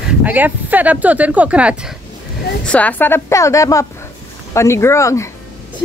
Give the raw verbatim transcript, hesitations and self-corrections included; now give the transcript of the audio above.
I get fed up toting coconut. So I started to peel them up on the ground.